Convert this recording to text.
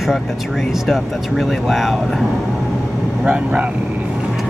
Truck that's raised up that's really loud. Run, run.